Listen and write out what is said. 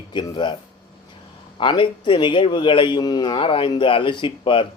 இருக்கின்றார். அனைத்து நிகழ்வுகளையும் ஆராய்ந்து அலசி.